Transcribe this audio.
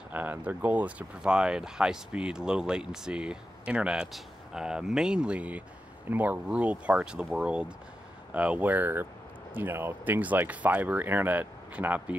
Their goal is to provide high-speed, low-latency internet, mainly in more rural parts of the world where, you know, things like fiber internet cannot be